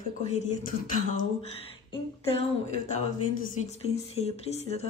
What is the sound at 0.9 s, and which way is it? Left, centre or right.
Speech, left.